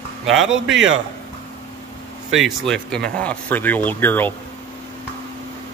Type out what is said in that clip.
That'll be a facelift and a half for the old girl.